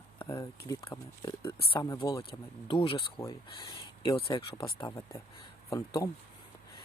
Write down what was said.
Квітками, саме волотями, дуже схожі. І оце, якщо поставити фантом.